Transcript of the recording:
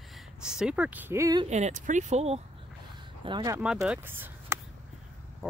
Super cute, and it's pretty full. And I got my books.